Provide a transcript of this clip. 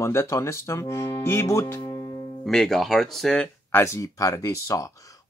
مانده تانستم. ای بود مگاهرتز از این پرده ساه.